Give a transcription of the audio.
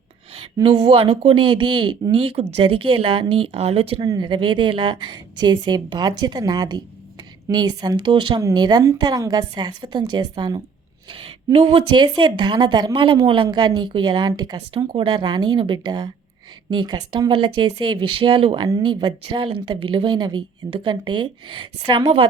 నువ్వు అనుకునేది నీకు జరిగేలా, నీ ఆలోచనను నెరవేరేలా చేసే బాధ్యత నాది. నీ సంతోషం నిరంతరంగా శాశ్వతం చేస్తాను. నువ్వు చేసే దాన ధర్మాల మూలంగా నీకు ఎలాంటి కష్టం కూడా రానీను బిడ్డ. నీ కష్టం వల్ల చేసే విషయాలు అన్నీ వజ్రాలంత విలువైనవి. ఎందుకంటే శ్రమ.